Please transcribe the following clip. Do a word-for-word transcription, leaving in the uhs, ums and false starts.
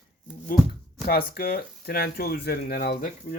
Bu kaskı Trendyol üzerinden aldık.